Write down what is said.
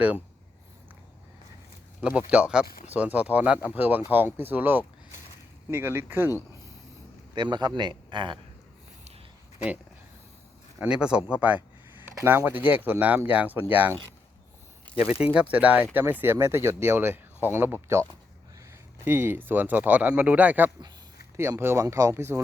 ดิม ระบบเจาะครับสวนสทนัทอำเภอวังทองพิษณุโลก นี่ก็ลิตรครึ่ง เต็มแล้วครับนี่ นี่ อันนี้ผสมเข้าไป น้ำก็จะแยกส่วนน้ำยางส่วนยาง อย่าไปทิ้งครับเสียดายจะไม่เสียแม้แต่หยดเดียวเลยของระบบเจาะ ที่สวนสทนัทมาดูได้ครับ ที่อำเภอวังทองพิษณุ